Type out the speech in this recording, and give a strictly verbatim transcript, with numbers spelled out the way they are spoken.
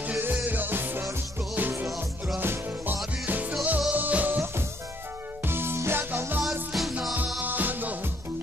Надеялся, что завтра повезет. Спряталась луна, но.